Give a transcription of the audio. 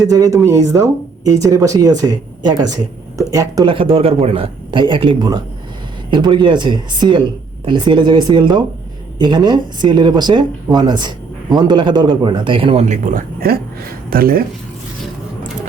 এর জায়গায় তুমি এইচ দাও, এইচ এর পাশে কি আছে? এক আছে, তো এক তো লেখা দরকার পড়ে না, তাই এক লিখবো না। এরপরে কি আছে? সিএল, তাহলে সিএল এর জায়গায় সিএল দাও, এখানে সিএল এর পাশে ওয়ান আছে, ওয়ান তো লেখা দরকার পড়ে না, তাই এখানে ওয়ান লিখবো না। হ্যাঁ, তাহলে।